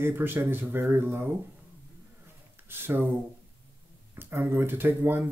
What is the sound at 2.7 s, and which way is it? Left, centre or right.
Speech, right.